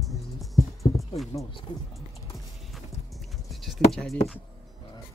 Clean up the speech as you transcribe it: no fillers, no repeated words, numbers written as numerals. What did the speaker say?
I don't even know what it's called, man. It's just in Chinese. Alright.